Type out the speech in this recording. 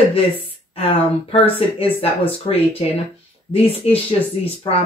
This person is that was creating these issues, these problems.